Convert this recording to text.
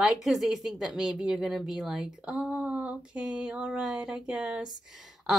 Right? Because they think that maybe you're going to be like, oh, okay, all right, I guess.